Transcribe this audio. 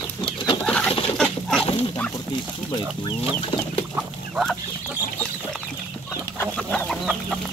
Ini campur tisu bah itu.